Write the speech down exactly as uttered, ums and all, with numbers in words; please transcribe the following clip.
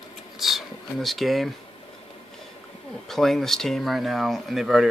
It's in this game, we're playing this team right now, and they've already